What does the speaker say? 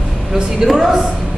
Los hidruros.